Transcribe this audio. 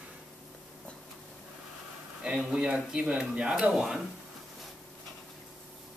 And we are given the other one.